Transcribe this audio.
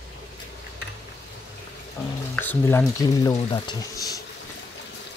9 kilo tadi.